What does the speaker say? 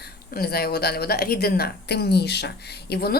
Ну, не знаю, вода, не вода, рідина, темніша. І воно.